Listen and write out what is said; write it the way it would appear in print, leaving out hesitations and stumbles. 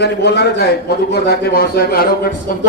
बोलणारच आहे मधुकर दाते, भाऊसाहेब, ॲडव्होकेट संतोष.